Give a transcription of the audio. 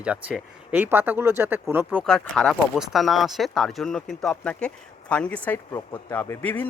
যাচ্ছে। এই পাতাগুলো যাতে কোনো প্রকার খারাপ অবস্থা না আসে তার জন্য কিন্তু আপনাকে ফাঙ্গিসাইড প্রয়োগ করতে হবে। বিভিন্ন।